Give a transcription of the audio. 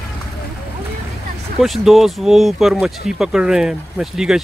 कुछ दोस्त वो ऊपर मछली पकड़ रहे हैं, मछली का।